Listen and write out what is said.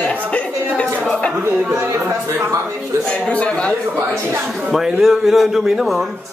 Marianne, ved du, hvem du minder mig om?